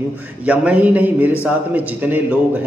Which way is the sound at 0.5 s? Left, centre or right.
Centre.